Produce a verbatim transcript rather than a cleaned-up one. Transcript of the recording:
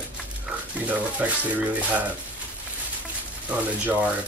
you know, effects they really have on a jar.